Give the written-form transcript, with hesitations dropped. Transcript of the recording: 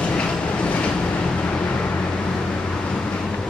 (no speech)